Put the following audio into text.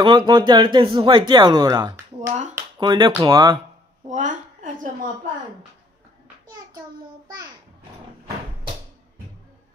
讲这电视坏掉了啦。我。讲伊咧看。我，那怎么办？要怎么办？